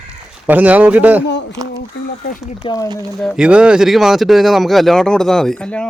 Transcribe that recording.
പക്ഷെ ഞാൻ നോക്കിയിട്ട് ഷൂട്ടിംഗ് ലൊക്കേഷൻ കിട്ടിയാൽ മതി ഇതിന്റെ. ഇത് ശരിക്കും വാങ്ങിച്ചിട്ട് കഴിഞ്ഞാൽ നമുക്ക് കല്യാണോട്ടം കൊടുത്താൽ മതി. കല്യാണം.